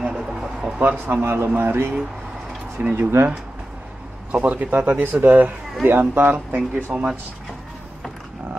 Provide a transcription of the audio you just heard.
Ada tempat koper sama lemari. Sini juga. Koper kita tadi sudah diantar. Thank you so much.